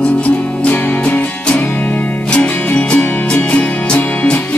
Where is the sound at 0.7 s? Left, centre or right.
Left.